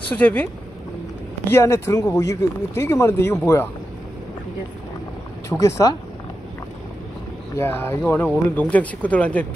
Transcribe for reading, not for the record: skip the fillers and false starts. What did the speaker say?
수제비? 이 안에 들은 거 뭐 이거 되게 많은데 이거 뭐야? 조개살. 조개살? 야, 이거 오늘 농장 식구들 완전.